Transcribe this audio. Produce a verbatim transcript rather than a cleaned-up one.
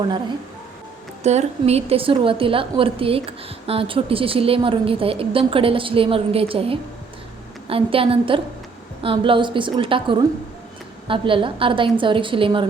होणार आहे. तर मी ते सुरुवातीला वरती एक छोटीशी शिलाई मारून घेत आहे, एकदम कडेला शिलाई मारून घ्यायची आहे. आणि त्यानंतर ब्लाऊज पीस उलटा करून आपल्याला अर्धा इंचावर एक शिलाई मारून.